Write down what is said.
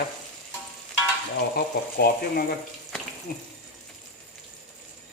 เดี๋ยวเอาเข้ากรอบๆเดี๋ยวมันก็